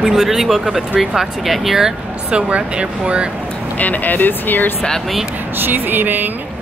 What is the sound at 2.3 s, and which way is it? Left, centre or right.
Speech, right.